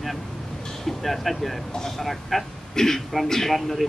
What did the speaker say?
Kita saja masyarakat, peran-peran dari